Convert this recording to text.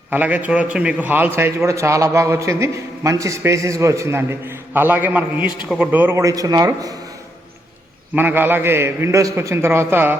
అలాగే చూడొచ్చు, మీకు హాల్ సైజ్ కూడా చాలా బాగా వచ్చింది, మంచి స్పేసెస్గా వచ్చిందండి. అలాగే మనకు ఈస్ట్కి ఒక డోర్ కూడా ఇచ్చున్నారు మనకు. అలాగే విండోస్కి వచ్చిన తర్వాత.